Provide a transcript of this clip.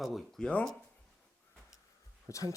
하고 있고요.